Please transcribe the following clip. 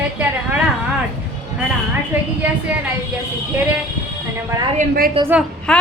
અત્યારે 8:30 વાગી ગયા છે અને આવી ગયા છે ઘેરે. અને અમારા આર્યનભાઈ તો જો. હા.